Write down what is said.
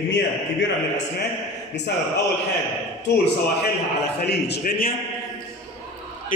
كمية كبيرة من الأسماك بسبب أول حاجة طول سواحلها على خليج غينيا.